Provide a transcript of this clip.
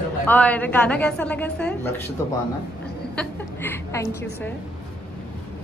और गाना कैसा लगा सर? लक्ष्य तो पाना। Thank you sir.